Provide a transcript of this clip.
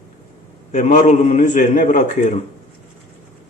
Ve marulumun üzerine bırakıyorum.